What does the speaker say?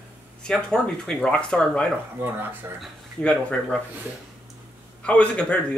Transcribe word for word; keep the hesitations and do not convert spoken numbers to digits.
See, I'm torn between Rockstar and Rhino. I'm going Rockstar. You got no frame of reference, yeah. How is it compared to the